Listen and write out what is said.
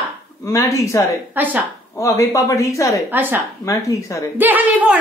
में ठीक सारे। अच्छा। ओह् आखा दी, "पापा ठीक सारे?" अच्छा। में ठीक सारे। दे हां मिगी फोन।